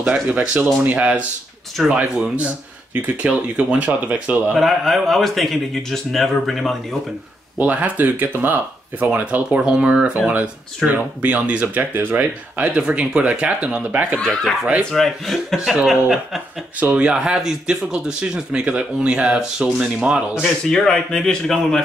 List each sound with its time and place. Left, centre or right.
0.0 s speech: centre
4.6 s a man's voice: centre
7.5 s speech: right
12.7 s speech: centre
14.2 s a man's voice: centre
15.6 s speech: centre
16.8 s speech: centre
20.7 s speech: centre